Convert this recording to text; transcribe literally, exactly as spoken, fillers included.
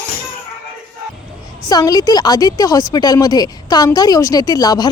सांगलीतील आदित्य हॉस्पिटलमध्ये कामगार योजनेतील लाभार्थी.